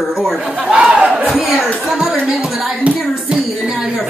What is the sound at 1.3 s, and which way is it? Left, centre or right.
Speech, centre.